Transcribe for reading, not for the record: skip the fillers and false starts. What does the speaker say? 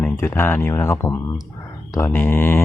1.5 นิ้วนะครับผม ตัวนี้